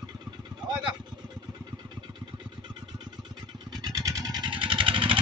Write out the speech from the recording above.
Давай, да.